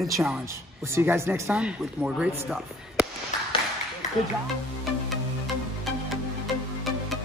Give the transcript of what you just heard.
Challenge. We'll see you guys next time with more great stuff. Good job.